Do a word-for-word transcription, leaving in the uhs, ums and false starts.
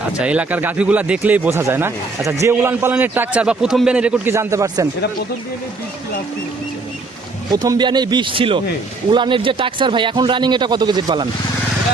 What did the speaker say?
আচ্ছা, এলাকার গাভীগুলা দেখলেই বোঝা যায় না। আচ্ছা, যে উলান পালানের টাকচার বা প্রথম বিয়ানের রেকর্ড কি জানতে পারছেন? এটা প্রথম দিয়ে বিশ প্লাস। প্রথম বিয়ানে বিশ ছিল। উলানের যে টাকচার ভাই, এখন রানিং এটা কত কেজির পালান?